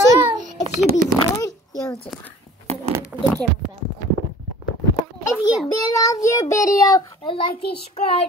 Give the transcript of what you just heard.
If you be good, you'll just the camera fell. If you love your video, like, subscribe.